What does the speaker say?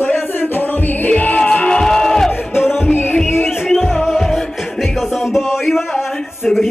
やすこの道どの道もリコソンボーイはすぐ。